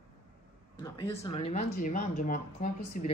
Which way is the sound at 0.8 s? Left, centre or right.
Centre.